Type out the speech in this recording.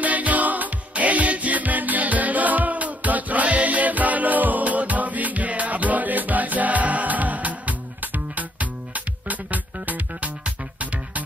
Menyo eye dzi menye le lo tɔtrɔ yeye va lo nɔvinye ablɔɖe gbadza.